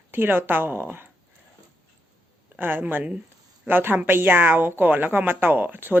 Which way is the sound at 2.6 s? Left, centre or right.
Right.